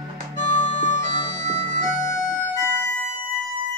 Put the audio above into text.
(no speech)